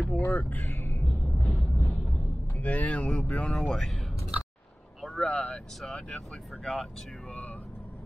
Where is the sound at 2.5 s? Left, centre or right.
Left; by 4.1 s centre.